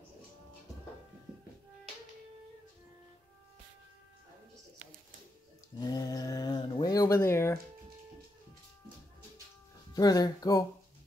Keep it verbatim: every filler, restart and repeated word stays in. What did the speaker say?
And way over there. Further, go.